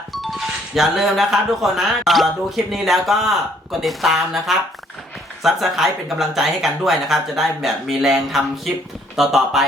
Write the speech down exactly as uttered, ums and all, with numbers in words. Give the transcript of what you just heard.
อย่าลืมนะครับทุกคนนะเอ่อดูคลิปนี้แล้วก็กดติดตามนะครับ subscribe เป็นกำลังใจให้กันด้วยนะครับ จะได้แบบมีแรงทำคลิปต่อๆไป